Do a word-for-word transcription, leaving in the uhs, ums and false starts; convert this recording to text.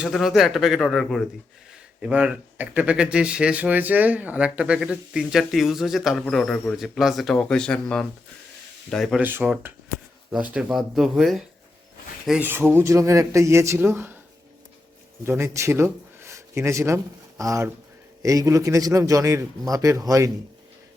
হতে না হতে একটা প্যাকেট অর্ডার করে দিই। এবার একটা প্যাকেট যেই শেষ হয়েছে, আর একটা প্যাকেটে তিন চারটে ইউজ হয়েছে, তারপরে অর্ডার করেছে। প্লাস এটা অকেশন মান্থ, ডাইপারের শর্ট, লাস্টে বাধ্য হয়ে এই সবুজ রঙের একটা ইয়ে ছিল, জনির ছিল, কিনেছিলাম। আর এইগুলো কিনেছিলাম, জনির মাপের হয়নি।